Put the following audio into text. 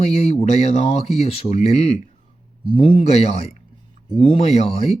உடையதாகிய சொல்லில் மூங்கையாய் ஊமையாய்.